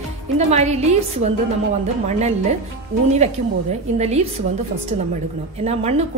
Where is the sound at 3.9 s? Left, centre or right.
Centre.